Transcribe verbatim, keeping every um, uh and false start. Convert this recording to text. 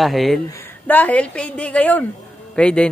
Dahil? Dahil payday ngayon. Payday.